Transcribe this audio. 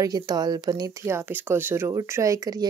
ये दाल बनी थी, आप इसको ज़रूर ट्राई करिए।